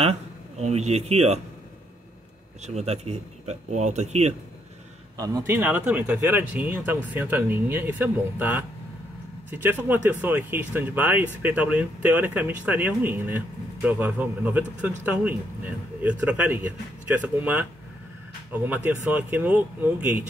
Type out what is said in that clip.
Vamos medir aqui, ó. Deixa eu botar aqui o alto aqui. Ó, não tem nada também, tá zeradinho, tá no centro a linha, isso é bom, tá? Se tivesse alguma tensão aqui stand-by, esse PWM teoricamente estaria ruim, né? Provavelmente, 90% está ruim, né? Eu trocaria. Se tivesse alguma tensão aqui no gate.